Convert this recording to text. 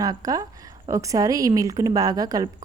ఒకసారి ఈ మిల్క్ని బాగా కలుపుకో.